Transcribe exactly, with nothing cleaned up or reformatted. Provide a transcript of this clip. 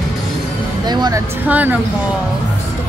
They want a ton of balls.